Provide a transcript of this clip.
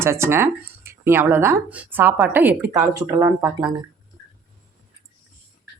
வச்சாச்சுங்க. நீ அவ்வளோதான். சாப்பாட்டை எப்படி தாளிச்சு விட்றலான்னு பார்க்கலாங்க.